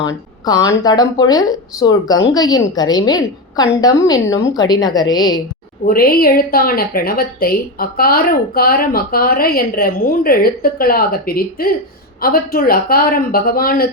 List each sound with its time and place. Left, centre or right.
0.0 s a woman's voice: centre
5.9 s a woman's voice: left